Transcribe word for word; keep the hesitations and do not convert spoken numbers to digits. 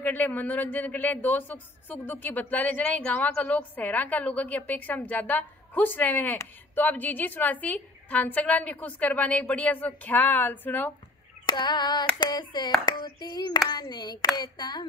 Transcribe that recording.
कर ले, मनोरंजन कर ले, दो सुख सुख दुख की बतला ले जना गाँव का लोग शहरा का लोगों की अपेक्षा में ज्यादा खुश रहे हैं। तो अब जीजी सुनासी थान सगड़ान भी खुश करवाने एक बढ़िया सो ख्याल सुनाओ। सास से पूती माने खेता।